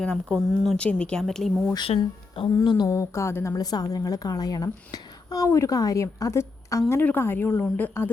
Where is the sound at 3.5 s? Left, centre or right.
Left.